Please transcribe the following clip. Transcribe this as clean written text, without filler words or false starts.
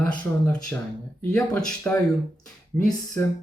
Нашого навчання. І я прочитаю місце.